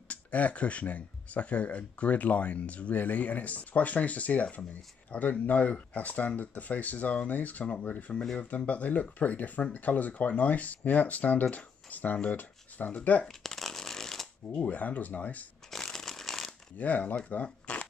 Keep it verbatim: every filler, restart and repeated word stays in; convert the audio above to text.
Air cushioning. It's like a, a grid lines, really, and it's quite strange to see that for me. I don't know how standard the faces are on these because I'm not really familiar with them, but they look pretty different. The colours are quite nice. Yeah, standard, standard, standard deck. Ooh, it handles nice. Yeah, I like that.